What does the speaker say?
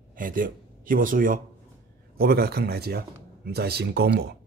嘿对，翕无媠哦，我欲共伊囥来遮，毋知成功无？